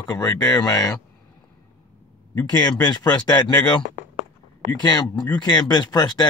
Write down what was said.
Right there, man. You can't bench press that, nigga. You can't bench press that.